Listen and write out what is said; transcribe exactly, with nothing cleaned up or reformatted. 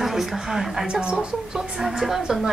はい。じゃあそうそうそう間違いじゃない。